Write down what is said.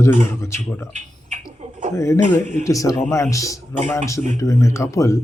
జరగచ్చు కూడా. Anyway, it is a romance between a couple.